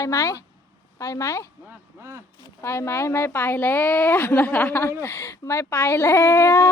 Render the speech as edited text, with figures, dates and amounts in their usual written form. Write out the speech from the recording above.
ไหม ไปไหม ไปไหมไม่ไปแล้วนะคะ ไม่ไปแล้ว